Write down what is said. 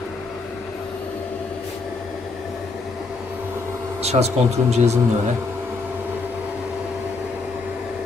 Şarj kontrol cihazım da öyle.